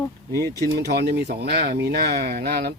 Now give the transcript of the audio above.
นี่ชินบัญชรจะมีสองหน้า มีหน้าน้ำ